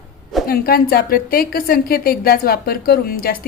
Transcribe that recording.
अंकांचा प्रत्येक संख्येत एकदाच वापर करून जास्तीत.